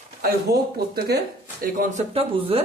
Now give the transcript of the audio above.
I hope প্রত্যেকে এই কনসেপ্টটা বুঝতে।